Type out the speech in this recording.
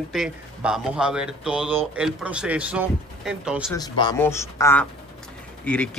Vamos a ver todo el proceso. Entonces vamos a ir.